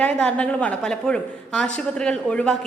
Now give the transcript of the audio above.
ധാരണകളുമാണ് പലപ്പോഴും ആശുപത്രികൾ ഒഴിവാക്കി.